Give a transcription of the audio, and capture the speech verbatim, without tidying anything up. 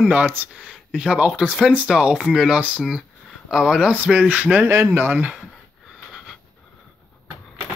Ich habe auch das Fenster offen gelassen. Aber das werde ich schnell ändern.